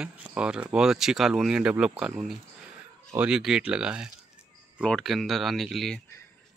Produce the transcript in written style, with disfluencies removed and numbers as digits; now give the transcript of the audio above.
और बहुत अच्छी कॉलोनी है, डेवलप कॉलोनी। और ये गेट लगा है प्लॉट के अंदर आने के लिए।